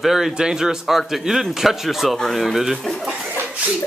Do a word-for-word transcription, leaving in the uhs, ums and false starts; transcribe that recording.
Very dangerous Arctic. You didn't catch yourself or anything, did you?